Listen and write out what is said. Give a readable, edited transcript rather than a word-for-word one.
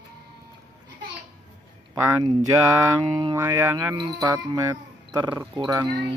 Panjang layangan 4 meter kurang.